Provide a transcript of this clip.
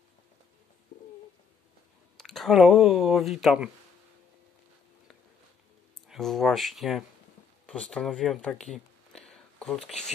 Halo, witam. Właśnie postanowiłem taki krótki